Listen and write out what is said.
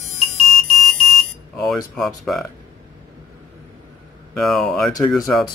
Always pops back. Now, I take this out.